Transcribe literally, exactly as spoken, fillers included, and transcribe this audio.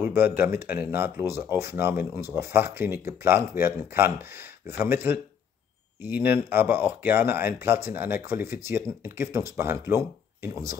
Damit eine nahtlose Aufnahme in unserer Fachklinik geplant werden kann. Wir vermitteln Ihnen aber auch gerne einen Platz in einer qualifizierten Entgiftungsbehandlung in unserer